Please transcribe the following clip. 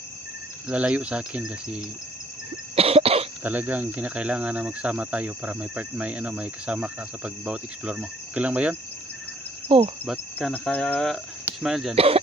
Lalayo sa akin kasi talagang kinakailangan na magsama tayo para may part, may ano, may kasama ka sa pagbawat explore mo. Okay lang ba 'yon? Oh. Ba't ka naka-smile dyan?